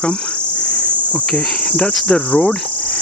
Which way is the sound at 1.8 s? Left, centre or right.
Centre.